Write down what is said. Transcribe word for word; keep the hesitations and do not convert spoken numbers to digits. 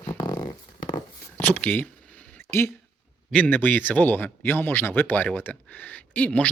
Цупкий, і він не боїться вологи, його можна випарювати і можна.